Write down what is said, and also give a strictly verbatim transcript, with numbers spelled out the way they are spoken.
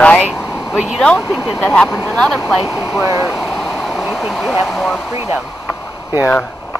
Right? But you don't think that that happens in other places where you think you have more freedom. Yeah.